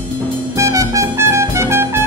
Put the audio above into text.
(no speech)